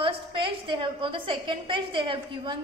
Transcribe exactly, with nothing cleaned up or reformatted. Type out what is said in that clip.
First page they have, on the second page they have given.